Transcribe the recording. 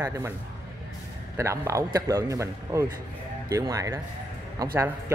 Cho mình, ta đảm bảo chất lượng cho mình. Ôi, chịu ngoài đó không sao đâu.